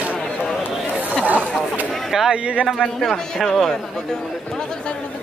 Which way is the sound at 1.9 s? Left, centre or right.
Centre.